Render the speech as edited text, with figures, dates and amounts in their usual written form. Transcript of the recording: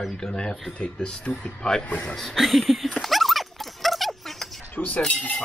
Are we gonna have to take this stupid pipe with us? 275.